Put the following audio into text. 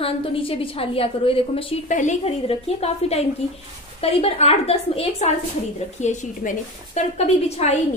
तो नीचे बिछा लिया करो। ये देखो मैं शीट पहले ही खरीद रखी है काफी टाइम की, करीबन 8-10 एक साल से खरीद रखी है शीट मैंने, पर कभी बिछाई नहीं।